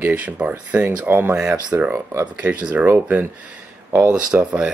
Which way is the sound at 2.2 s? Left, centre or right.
Centre.